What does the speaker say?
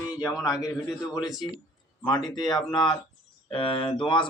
যেমন আগের ভিডিওতে বলেছি, মাটিতে আপনার দোআঁশ।